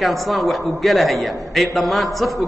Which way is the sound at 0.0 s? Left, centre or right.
Centre.